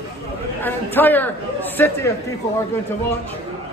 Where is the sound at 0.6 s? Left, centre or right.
Centre.